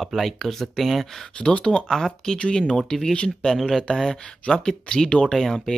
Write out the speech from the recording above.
Apply कर सकते हैं। सो दोस्तों, आपके जो ये नोटिफिकेशन पैनल रहता है, जो आपके 3 डॉट है यहाँ पे,